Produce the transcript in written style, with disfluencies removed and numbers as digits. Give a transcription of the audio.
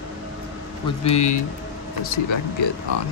Would be, let's see if I can get on.